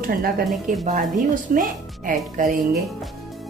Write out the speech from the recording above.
ठंडा करने के बाद ही उसमें ऐड करेंगे।